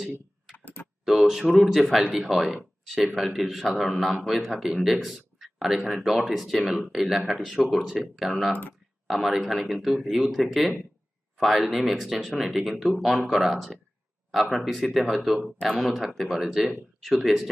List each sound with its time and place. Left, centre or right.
0.5 s typing: left
1.0 s speech: centre
5.0 s a sound: centre
5.9 s speech: centre